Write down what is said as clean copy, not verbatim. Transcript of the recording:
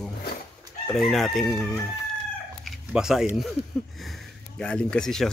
Try nating basain. Galing kasi siya.